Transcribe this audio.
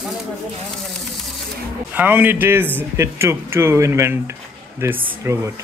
How many days it took to invent this robot?